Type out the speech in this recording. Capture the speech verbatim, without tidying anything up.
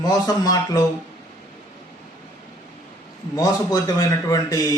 మోసం మాటలు, మోసపూరితమైనటువంటి.